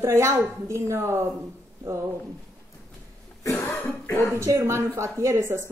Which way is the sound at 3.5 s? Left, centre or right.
Left.